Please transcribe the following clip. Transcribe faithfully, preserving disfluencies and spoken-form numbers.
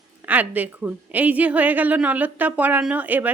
আর দেখুন, এই যে হয়ে গেল নলত্তা পরানো। এবার।